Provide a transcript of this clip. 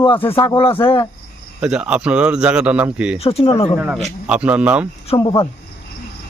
আছে, ছাগল আছে। আচ্ছা, আপনার জায়গাটার নাম কি? শচীন্দ্রনগর। আপনার নাম? শম্ভুপাল।